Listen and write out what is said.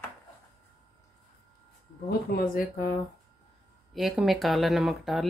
बहुत मज़े का। एक में काला नमक डाल।